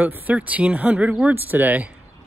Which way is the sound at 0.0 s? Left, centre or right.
Right.